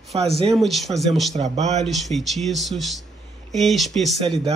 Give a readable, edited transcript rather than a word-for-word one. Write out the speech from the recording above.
Fazemos e desfazemos trabalhos, feitiços, especialidades.